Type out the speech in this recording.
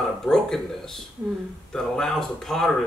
Of brokenness that allows the potter to